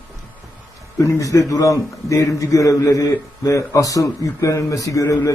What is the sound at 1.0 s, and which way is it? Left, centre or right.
A man's voice, left.